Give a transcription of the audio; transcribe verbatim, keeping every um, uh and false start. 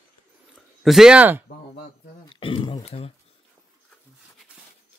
Lucia.